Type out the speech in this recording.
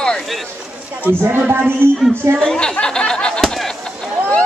Is everybody eating chili?